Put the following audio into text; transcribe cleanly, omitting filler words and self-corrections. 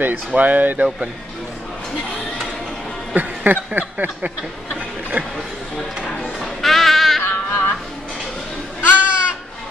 Face wide open.